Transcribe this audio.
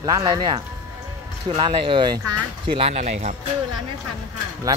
ร้านอะไรเนี่ย ชื่อร้านอะไรเอ่ย คะ ชื่อร้านอะไรครับ ชื่อร้านแม่พันธุ์ค่ะ ร้าน